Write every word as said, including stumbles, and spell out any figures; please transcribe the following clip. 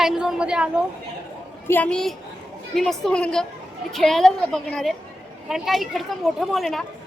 Time झोनमध्ये आलो की आम्ही मी मस्त मलंग मी खेळायलाच बघणार आहे, कारण काय इकडचं मोठं मॉल आहे ना.